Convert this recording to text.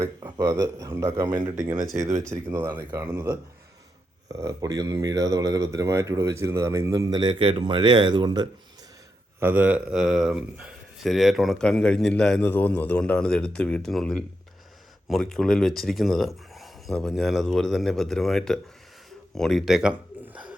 അപ്പോൾ അത് ഉണ്ടാക്കാൻ വേണ്ടിയിട്ട് ഇങ്ങനെ ചെയ്ത് വെച്ചിരിക്കുന്നതാണ് ഈ കാണുന്നത്. പൊടിയൊന്നും വീഴാതെ വളരെ ഭദ്രമായിട്ട് ഇവിടെ വെച്ചിരുന്നത്. കാരണം ഇന്നും ഇന്നലെയൊക്കെ ആയിട്ട് മഴയായതുകൊണ്ട് അത് ശരിയായിട്ട് ഉണക്കാൻ കഴിഞ്ഞില്ല എന്ന് തോന്നുന്നു. അതുകൊണ്ടാണ് ഇതെടുത്ത് വീട്ടിനുള്ളിൽ മുറിക്കുള്ളിൽ വെച്ചിരിക്കുന്നത്. അപ്പം ഞാൻ അതുപോലെ തന്നെ ഭദ്രമായിട്ട് മൂടിയിട്ടേക്കാം.